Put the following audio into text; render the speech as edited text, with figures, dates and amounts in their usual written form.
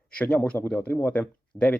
Щодня можна буде отримувати 9.